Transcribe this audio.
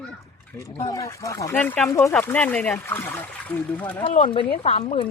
แน่นกำโทรศัพท์แน่นเลยเนี่ย ดูพ่อนะ ถ้าหล่นไปนี้30,000